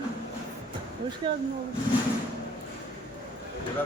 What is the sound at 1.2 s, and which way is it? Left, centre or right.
Speech, centre.